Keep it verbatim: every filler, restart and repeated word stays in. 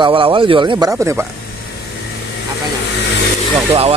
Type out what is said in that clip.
Awal-awal jualnya berapa nih, Pak? Apanya? Waktu awal.